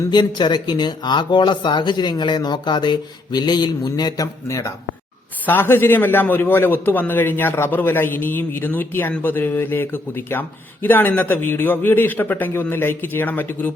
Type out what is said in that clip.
Indian ചരക്കിന് ആഗോള സാഹചര്യങ്ങളെ നോക്കാതെ വിലയിൽ മുന്നേറ്റം നേടാം. സാഹചര്യമെല്ലാം ഒരുപോലെ ഒത്തുവന്നു കഴിഞ്ഞാൽ റബ്ബർ വില ഇനിയും 250 രൂപയിലേക്ക് കുതിക്കാം. ഇതാണ് ഇന്നത്തെ വീഡിയോ. വീഡിയോ ഇഷ്ടപ്പെട്ടെങ്കിൽ ഒന്ന് ലൈക്ക് ചെയ്യണം. മറ്റു ഗ്രൂപ്പ്.